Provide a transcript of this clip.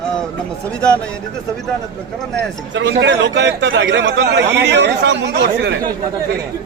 ನಮ್ಮ ಸಂವಿಧಾನ ಏನಿದೆ, ಸಂವಿಧಾನದ ಪ್ರಕಾರ ನ್ಯಾಯ ಸಿಗುತ್ತೆ. ಸರ್, ಒಂದ್ ಕಡೆ ಲೋಕಾಯುಕ್ತದಾಗಿದೆ, ಮತ್ತೊಂದ್ ಕಡೆ ಇಡಿ ಅವರು ಸಹ ಮುಂದುವರ್ಸಿದ್ದಾರೆ.